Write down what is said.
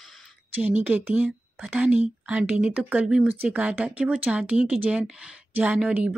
Jenny कहती हैं, पता नहीं, आंटी ने तो कल भी मुझसे कहा था कि वो चाहती हैं कि जैन, जान और।